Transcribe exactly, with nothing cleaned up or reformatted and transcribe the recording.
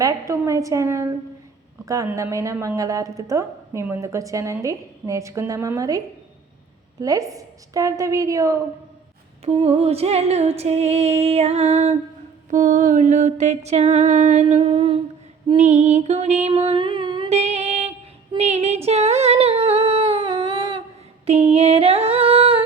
Back to my channel. ఒక అందమైన మంగళహారతితో మీ ముందుకు వచ్చానండి. నేర్చుకుందామా మరి? Let's start the video. పూజలు చేయా పూలు తెచ్చాను, నీ గుడి ముందే నిలిచాను, తీయరా.